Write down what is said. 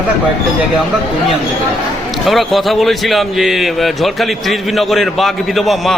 কয়েকটা জায়গায় আমরা কমিয়ে আনতে পেরেছি। আমরা কথা বলেছিলাম যে ঝড়খালি ত্রিবেণীনগরের বাঘ বিধবা মা।